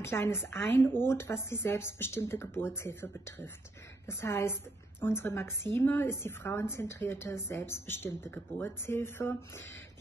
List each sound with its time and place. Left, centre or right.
0.0 s a woman's voice: centre